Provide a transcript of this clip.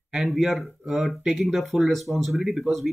And we are taking the full responsibility because we